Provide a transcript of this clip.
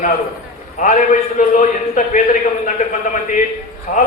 ఉన్నారు. ఆర్యవైశ్యులలో ఎంత పేదరికం ఉందంటే కొంతమంది చాలా.